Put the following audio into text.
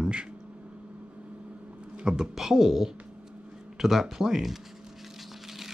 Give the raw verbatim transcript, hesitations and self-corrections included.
Of the pole to that plane.